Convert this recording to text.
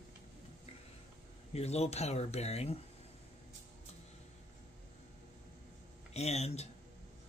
Your low power bearing and